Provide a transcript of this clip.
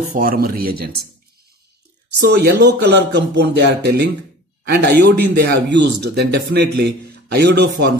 Form reagents. So yellow color compound they are telling, and iodine they have used, then definitely iodoform